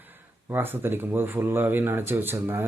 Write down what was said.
வாசல் தெளிக்கும் போது ஃபுல்லாகவே நனைச்சி வச்சுருந்தாங்க.